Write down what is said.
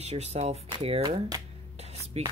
Your self-care. Speak.